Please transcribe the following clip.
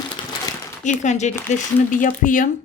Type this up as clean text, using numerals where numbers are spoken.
İlk öncelikle şunu bir yapayım.